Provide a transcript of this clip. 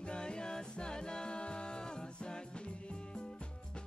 Ya sala sake.